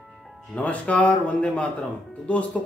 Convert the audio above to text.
नमस्कार, वंदे मातरम। तो दोस्तों,